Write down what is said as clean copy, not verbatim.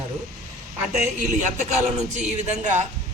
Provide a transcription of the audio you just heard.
అంటే వీళ్ళు ఎంతకాలం నుంచి ఈ విధంగా?